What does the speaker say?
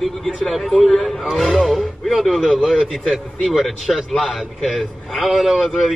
Did we get to that point yet? I don't know. We're gonna do a little loyalty test to see where the trust lies because I don't know what's really